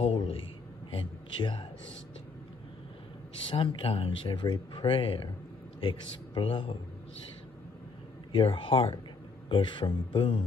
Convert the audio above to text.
Holy and just. Sometimes every prayer explodes. Your heart goes from boom.